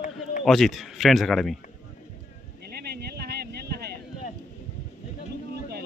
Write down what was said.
Ajit friends academy.